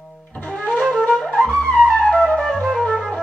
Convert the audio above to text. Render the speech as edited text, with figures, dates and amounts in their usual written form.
(no speech)